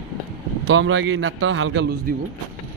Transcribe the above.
তো আমরা আগে এই নাটটা হালকা লুজ দিব।